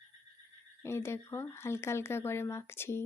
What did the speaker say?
এই দেখো হালকা হালকা করে মাখছি।